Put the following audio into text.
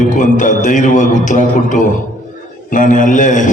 ಅಂತ ಧೈರ್ಯವಾಗಿ ಉತ್ತರ ಕೊಟ್ಟು ನಾನು ಅಲ್ಲೇ.